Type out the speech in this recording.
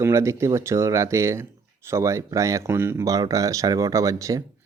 তোমরা দেখতে পাচ্ছ রাতে সবাই প্রায় এখন 12টা 12:30 বাজছে।